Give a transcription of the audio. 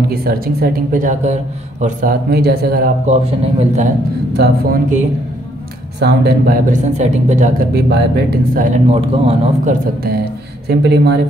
की searching setting पे जाकर, और साथ में ही जैसे अगर आपको ऑप्शन नहीं मिलता है तो आप फ़ोन की sound and vibration setting पे जाकर भी vibrate in silent mode को ऑन ऑफ कर सकते हैं। सिंपली हमारे।